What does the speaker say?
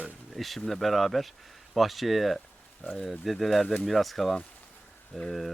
Eşimle beraber bahçeye dedelerden miras kalan